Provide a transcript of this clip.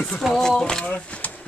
Skål.